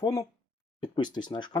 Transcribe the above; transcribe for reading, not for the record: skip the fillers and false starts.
Підписуйтесь на наш канал.